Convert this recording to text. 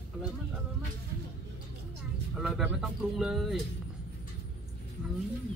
อร่อยมากอร่อยมาก อร่อยแบบไม่ต้องปรุงเลย